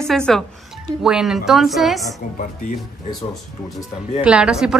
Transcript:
Es eso. Bueno, entonces... Vamos a compartir esos dulces también. Claro, sí, porque